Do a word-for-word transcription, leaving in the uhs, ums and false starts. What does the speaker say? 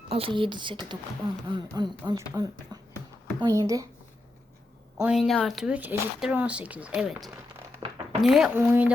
altı, yedi, sekiz, dokuz, on, on, on, on üç, on, on yedi. on yedi artı üç eşittir on sekiz. Evet. Ne? on yedi.